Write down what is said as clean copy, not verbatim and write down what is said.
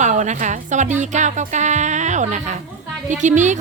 านะคะ สวัสดี 999 นะคะ พี่คิมมี่